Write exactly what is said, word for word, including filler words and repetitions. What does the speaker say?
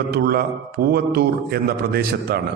ത്തുള്ള പൂവത്തൂർ എന്ന പ്രദേശത്താണ്.